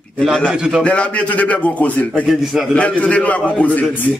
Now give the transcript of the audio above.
Lè l abiye tout an. Lè l abiye tout de blan, gon koze l di. Lè l tou de nwa, gon koze l di.